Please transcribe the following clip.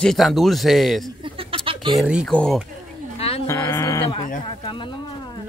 Sí, están dulces. Qué rico. Ah, no, sí, te vas a cama nomás.